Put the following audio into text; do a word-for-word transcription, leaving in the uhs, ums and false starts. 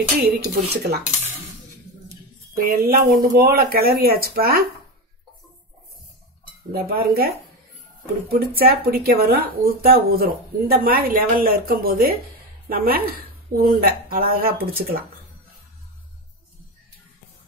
இறுக்கி பிடிச்சிக்கலாம். இப்போ எல்லாம் ஒன்று போல கிளறியாச்சுப்பா. இந்த பாருங்க, இப்படி பிடிச்சா பிடிக்க வரும், ஊத்தா ஊதுறோம். இந்த மாதிரி லெவலில் இருக்கும்போது நம்ம உருண்டை அழகாக பிடிச்சிக்கலாம்.